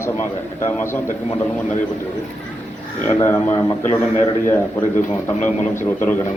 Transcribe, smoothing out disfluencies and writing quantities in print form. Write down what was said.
மாதமாக 8ஆம் மாதம் தெற்கு மண்டலமும் நிறைவு பெற்றது. அந்த நம்ம மக்களுடன் நேரடியாக குறைந்திருக்கும் தமிழக முதலமைச்சர் உத்தரவு.